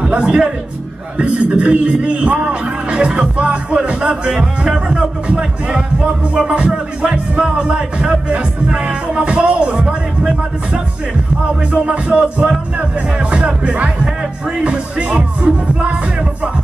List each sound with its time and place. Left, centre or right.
0.1 s a man's voice: right
5.3 s music: right
6.3 s speech: right